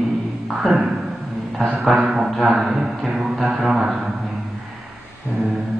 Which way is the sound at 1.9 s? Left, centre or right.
Centre.